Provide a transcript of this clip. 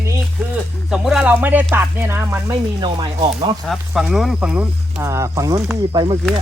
นี้คือสมมุติว่าเราไม่ได้ตัดเนี่ยนะ มันไม่มีหน่อใหม่ออกเนาะ ครับฝั่งนู้นที่ไปเมื่อกี้